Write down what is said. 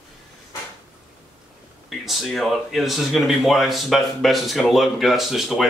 You can see how this is going to be more, this is the best it's going to look, because that's just the way